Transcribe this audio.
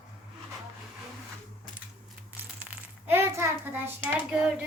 Evet arkadaşlar, gördüğünüz